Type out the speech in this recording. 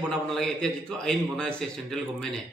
বনাব নালাগে। এতিয়া যিটো আইন বনাইছে চেণ্ট্ৰেল গভমেণ্টে।